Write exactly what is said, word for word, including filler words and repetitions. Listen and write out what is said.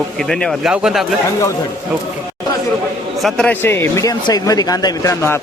Okay, धन्यवाद. गाव कोणतं आपलं? ओके, सतराशे. मीडियम साईज मध्ये कांदा आहे मित्रांनो हा.